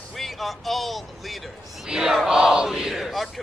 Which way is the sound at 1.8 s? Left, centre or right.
Centre.